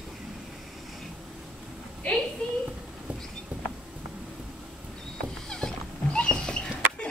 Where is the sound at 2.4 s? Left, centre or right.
Left.